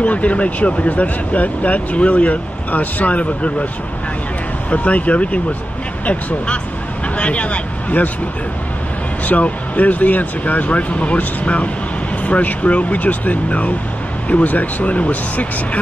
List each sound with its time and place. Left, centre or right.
0.0 s speech: left
4.6 s speech: left
9.2 s speech: left